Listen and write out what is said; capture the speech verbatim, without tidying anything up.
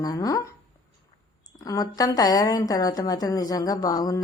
మొత్తం తయారైన తర్వాత మాత్రం నిజంగా బాగుంది.